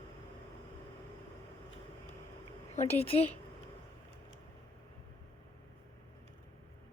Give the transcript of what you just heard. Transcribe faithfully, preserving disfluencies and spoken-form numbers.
어디지?